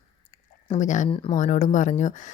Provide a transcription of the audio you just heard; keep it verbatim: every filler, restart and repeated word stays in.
അപ്പോൾ ഞാൻ മോനോടും പറഞ്ഞു.